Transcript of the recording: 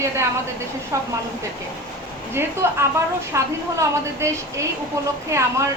দেয় আমাদের দেশের সব মানুষদেরকে। যেহেতু আবারও স্বাধীন হলো আমাদের দেশ, এই উপলক্ষে আমার